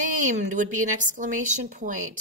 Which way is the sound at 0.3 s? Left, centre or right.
Right.